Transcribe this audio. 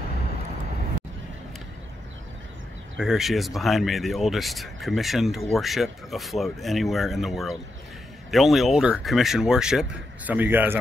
But here she is behind me, the oldest commissioned warship afloat anywhere in the world. The only older commissioned warship, some of you guys.